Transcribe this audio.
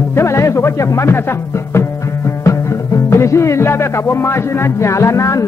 Tɛmɛla ye sogo cɛ kuma min na sa, bilisi y'i labɛn ka bɔ Masina diɲɛ la n'a.